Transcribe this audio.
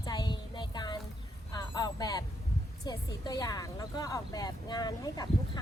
ใจในการออกแบบเฉดสีตัวอย่าง แล้วก็ออกแบบงานให้กับลูกค้า